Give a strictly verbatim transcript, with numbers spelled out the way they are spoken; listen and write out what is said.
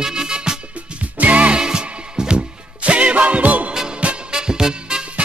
칠광구.